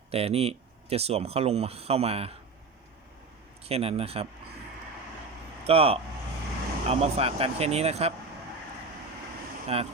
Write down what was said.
แต่นี่จะสวมเข้าลงมาเข้ามา แค่นั้นนะครับ ก็ เอามาฝากกันแค่นี้นะครับ หาก